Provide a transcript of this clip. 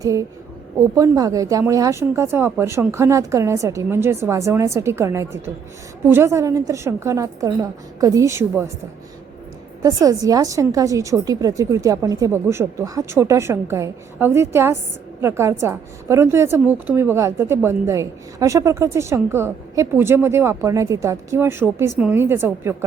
इथे ओपन भाग आहे, त्यामुळे ह्या शंखाचा वापर शंखनाद करण्यासाठी म्हणजेच वाजवण्यासाठी करण्यात येतो. पूजा झाल्यानंतर शंखनाद करणं कधीही शुभ असतं. तसंच याच शंखाची छोटी प्रतिकृती आपण इथे बघू शकतो. हा छोटा शंख आहे, अगदी त्याच प्रकारचा, परंतु याचं मुख तुम्ही बघाल तर ते बंद आहे. अशा प्रकारचे शंख हे पूजेमध्ये वापरण्यात येतात किंवा शोपीस म्हणूनही त्याचा उपयोग.